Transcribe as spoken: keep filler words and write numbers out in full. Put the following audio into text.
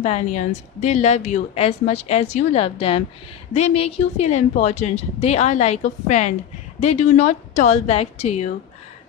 Companions. They love you as much as you love them. They make you feel important. They are like a friend. They do not talk back to you.